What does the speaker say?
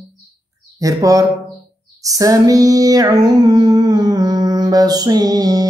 এরপর সামিউম বাসীর।